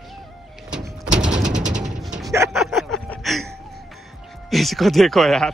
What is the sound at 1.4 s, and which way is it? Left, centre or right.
Mechanisms, right.